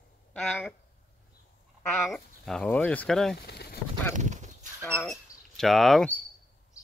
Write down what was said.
Ahoj, Oskare. Čau.